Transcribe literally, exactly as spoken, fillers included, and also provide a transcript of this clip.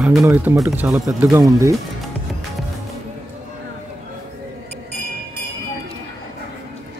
ప్రాంగణం అయితే మటుకు చాలా పెద్దగా ఉంది.